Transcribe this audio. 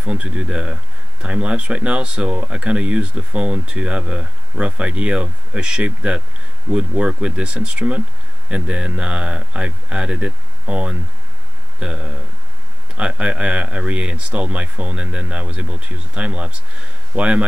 Phone to do the time lapse right now, so I kind of used the phone to have a rough idea of a shape that would work with this instrument, and then I've added it on the I reinstalled my phone, and then I was able to use the time lapse. Why am I